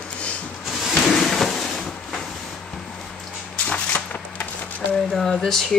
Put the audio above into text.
Alright, this here.